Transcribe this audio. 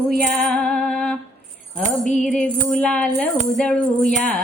अबीर गुलाल उधळूया.